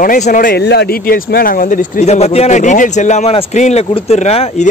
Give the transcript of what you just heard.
டொனேஷனோட எல்லா டீட்டெயில்ஸுமே நாங்கள் வந்து டிஸ்கிரிப்ஷன் பற்றியான டீட்டெயில்ஸ் எல்லாமே நான் ஸ்க்ரீனில் கொடுத்துட்றேன். இது.